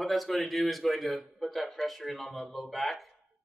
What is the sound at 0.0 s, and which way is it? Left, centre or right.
A man's voice, centre.